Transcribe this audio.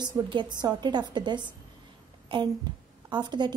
Would get sorted after this, and after that.